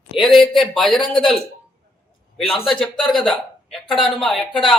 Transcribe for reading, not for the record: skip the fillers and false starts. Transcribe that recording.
ఏదైతే బజరంగ్ దళ్ వీళ్ళంతా చెప్తారు కదా, ఎక్కడ